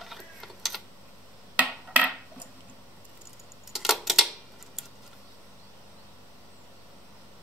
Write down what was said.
(no speech)